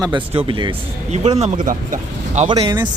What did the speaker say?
Bus സ്റ്റോപ്പില്ലേ guys, ഇവിടെ നമുക്ക് ദാ അവിടെയാണ്.